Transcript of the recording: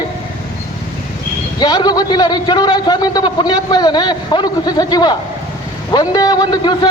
ಯಾರಿಗೂ ಗೊತ್ತಿಲ್ಲ ರೀ. ಚಲುವರಾಯ ಸ್ವಾಮಿ ಅಂತ ಒಬ್ಬ ಪುಣ್ಯಾತ್ಮ ಇದ್ದಾನೆ, ಅವನು ಕೃಷಿ ಸಚಿವ. ಒಂದೇ ಒಂದು ದಿವಸ.